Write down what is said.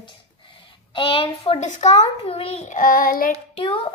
And for discount, we will let you.